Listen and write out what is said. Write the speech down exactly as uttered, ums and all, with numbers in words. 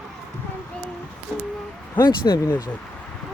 Hangisine bineceksin?